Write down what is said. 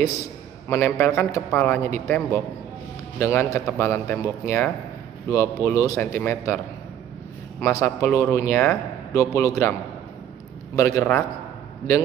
Menempelkan kepalanya di tembok dengan ketebalan temboknya 20 cm. Massa pelurunya 20 gram. Bergerak dengan